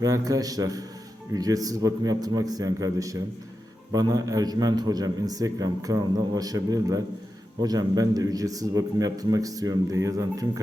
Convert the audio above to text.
Ve arkadaşlar, ücretsiz bakım yaptırmak isteyen kardeşlerim bana Ercüment Hocam Instagram kanalından ulaşabilirler. Hocam ben de ücretsiz bakım yaptırmak istiyorum diye yazan tüm